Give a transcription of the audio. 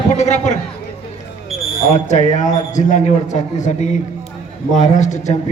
Photographer. आजच्या या जिल्हा निवड चाचणीसाठी महाराष्ट्र चॅम्पियन.